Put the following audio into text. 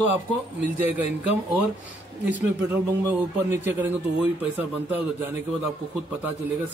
तो आपको मिल जाएगा इनकम। और इसमें पेट्रोल पंप में ऊपर नीचे करेंगे तो वो भी पैसा बनता है, तो जाने के बाद आपको खुद पता चलेगा।